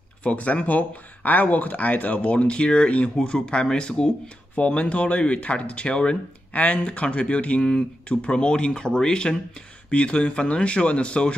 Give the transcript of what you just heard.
For example, I worked as a volunteer in Hushu Primary School for mentally retarded children and contributing to promoting cooperation between financial and social